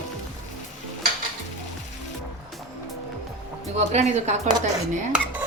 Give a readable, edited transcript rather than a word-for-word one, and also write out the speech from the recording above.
ಈಗ ಒಗ್ಗರಣೆ ಇದಕ್ಕೆ ಹಾಕ್ಕೊಳ್ತಾ ಇದ್ದೀನಿ.